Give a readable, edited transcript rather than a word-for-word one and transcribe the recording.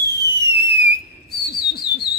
(no speech)